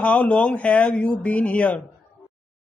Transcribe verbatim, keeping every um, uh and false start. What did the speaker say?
How long have you been here?